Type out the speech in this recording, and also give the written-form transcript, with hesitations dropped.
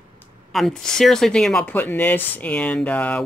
I'm seriously thinking about putting this and